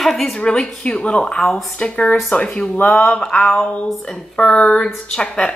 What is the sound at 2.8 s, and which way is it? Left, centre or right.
Speech, left.